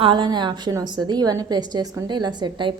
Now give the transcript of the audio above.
All అనే option వస్తుంది. ఇవన్నీ ప్రెస్ చేసుకుంటే ఇలా సెట్ అయిపోతుంది.